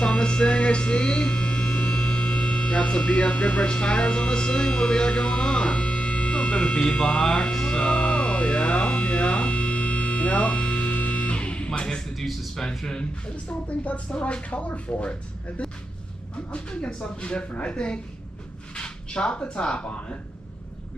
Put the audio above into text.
On this thing, I see. Got some BF Goodrich tires on this thing. What do we got going on? A little bit of beadlocks. Oh, yeah. You know, might have to do suspension. I just don't think that's the right color for it. I'm thinking something different. I think chop the top on it.